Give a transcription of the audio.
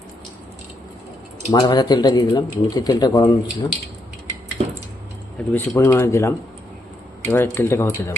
মাছ ভাজা তেলটা দিয়ে দিলাম। এমনিতে তেলটা গরম ছিল, একটু বেশি পরিমাণে দিলাম। এবারে তেলটাকে হতে দেবো।